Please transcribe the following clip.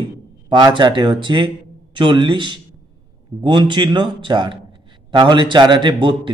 5 আটে হচ্ছে 40, গুণ চিহ্ন 4, তাহলে 4 আটে 32।